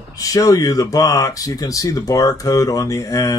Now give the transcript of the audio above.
Show you the box. You can see the barcode on the end.